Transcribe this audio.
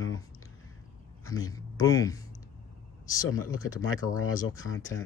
I mean, boom. So look at the mycorrhizal content.